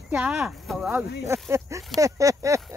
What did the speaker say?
Cha, trời ơi.